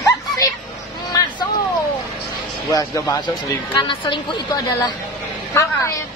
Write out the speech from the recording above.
Sip, masuk. Gua sudah masuk selingkuh. Karena selingkuh itu adalah partai.